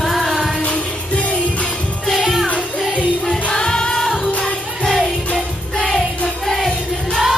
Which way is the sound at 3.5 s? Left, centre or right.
Left.